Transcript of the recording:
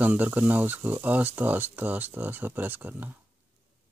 अंदर करना, उसको आस्ता आस्ता आस्ता आस्ता प्रेस करना।